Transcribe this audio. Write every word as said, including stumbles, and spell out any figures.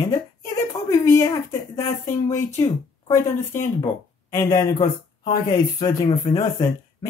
Yeah, they probably react that same way too. Quite understandable. And then, of course, Hawkeye is flirting with the nurse, and